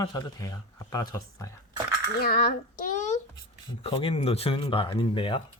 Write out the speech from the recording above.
줘도 돼요. 아빠가 줬어요. 여기. 거기는 너 주는 거 아닌데요?